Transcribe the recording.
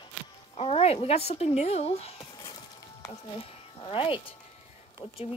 Alright, we got something new. Okay, alright. What do we